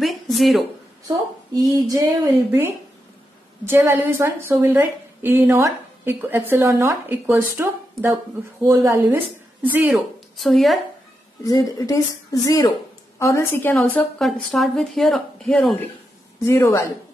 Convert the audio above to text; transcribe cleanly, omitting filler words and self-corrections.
Be 0. So Ej will be, J value is 1, so we'll write E naught epsilon naught equals to the whole value is 0. So here it is 0, or else you can also start with here only 0 value.